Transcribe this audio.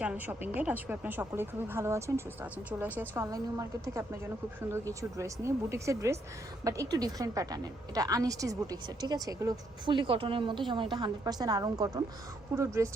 Channel shopping guide. আজকে আপনারা সকলেই খুবই ভালো আছেন, সুস্থ আছেন। চলে আসি আজকে online new market থেকে আপনার জন্য খুব সুন্দর কিছু ড্রেস নিয়ে, বুটিক্সের ড্রেস, বাট একটু ডিফারেন্ট প্যাটার্নের। এটা আনস্টিচ বুটিক্সের, ঠিক আছে? এগুলো ফুলি কটনের মধ্যে, যেমন এটা 100% আরং কটন, পুরো ড্রেসটা।